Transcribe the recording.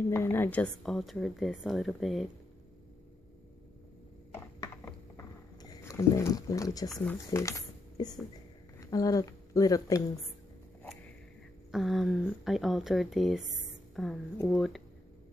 And then I just altered this a little bit. And then let me just move this. This is a lot of little things. I altered this wood.